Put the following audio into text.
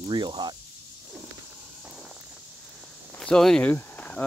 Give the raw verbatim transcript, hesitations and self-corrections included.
Real hot. So anywho,